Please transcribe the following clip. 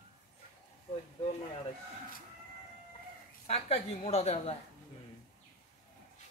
14 9 28। চাক্কা কি মোটা দেওয়া যায়।